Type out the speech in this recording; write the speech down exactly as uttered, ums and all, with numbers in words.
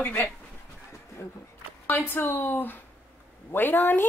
Be back. I'm going to wait on